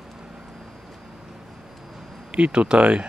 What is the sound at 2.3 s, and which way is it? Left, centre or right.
Speech, right.